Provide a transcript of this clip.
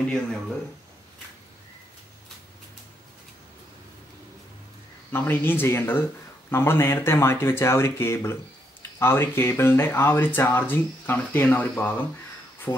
ചെയ്യുന്നേ ഉള്ളൂ. നമ്മൾ ഇനിയും ചെയ്യേണ്ടത്, നമ്മൾ നേരത്തെ മാറ്റി വെച്ച ആ ഒരു കേബിളിന്റെ ആ ഒരു ചാർജിങ് കണക്ട് ചെയ്യുന്ന ആ ഒരു ഭാഗം.